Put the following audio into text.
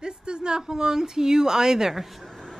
This does not belong to you either.